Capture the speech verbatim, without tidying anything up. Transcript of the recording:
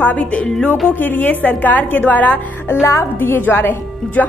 प्रभावित लोगों के लिए सरकार के द्वारा लाभ दिए जा रहे हैं। जहां।